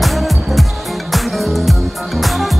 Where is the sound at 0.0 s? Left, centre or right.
Centre.